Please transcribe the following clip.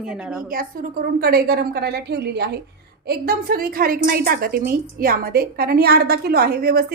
घेणार आहोत. गॅस सुरू करून कढई गरम करायला ठेवलेली आहे. एकदम सगळी खारीक नाही टाकते मी यामध्ये, कारण ही अर्धा किलो आहे. व्यवस्थित.